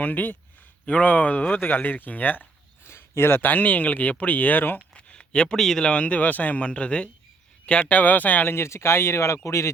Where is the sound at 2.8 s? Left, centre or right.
Left.